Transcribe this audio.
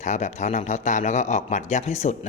เท้าแบบเท้านำเท้าตามแล้วก็ออกหมัดยับให้สุด